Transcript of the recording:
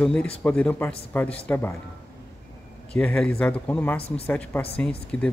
Prisioneiros poderão participar deste trabalho, que é realizado com no máximo 7 pacientes que